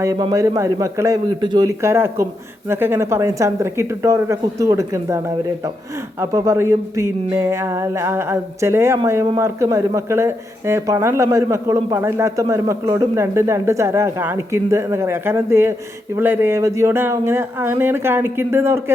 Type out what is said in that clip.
അമ്മായിയമ്മമാർ മരുമക്കളെ വീട്ടു ജോലിക്കാരാക്കും എന്നൊക്കെ ഇങ്ങനെ പറയും. ചന്ദ്രയ്ക്ക് ഇട്ടിട്ട് ഓരോരോ കുത്തു കൊടുക്കുന്നതാണ് അവർ കേട്ടോ. അപ്പോൾ പറയും പിന്നെ ചില അമ്മായിയമ്മമാർക്ക് മരുമക്കൾ പണമുള്ള മരുമക്കളും പണമില്ലാത്ത മരുമക്കളോടും രണ്ടും രണ്ട് തരാ കാണിക്കുന്നത് എന്നൊക്കെ അറിയാം. കാരണം ഇവളെ രേവതിയോട് അങ്ങനെയാണ് കാണിക്കുന്നതെന്ന് അവർക്ക്.